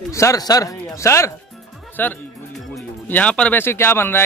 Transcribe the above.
Sir sir sir sir, यहाँ पर वैसे क्या बन रहा है?